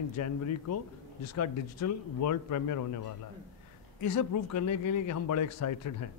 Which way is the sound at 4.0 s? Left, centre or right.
Left.